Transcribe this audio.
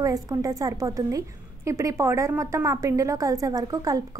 వేసుకుంటే సరిపోతుంది. ఇప్పుడు ఈ పౌడర్ మొత్తం ఆ పిండిలో కలిసే వరకు కలుపుకోవాలి.